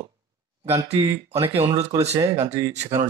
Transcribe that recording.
গানটি অনেকে অনুরোধ করেছে গানটি শেখানোর।